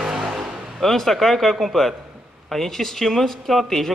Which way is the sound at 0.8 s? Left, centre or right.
Centre.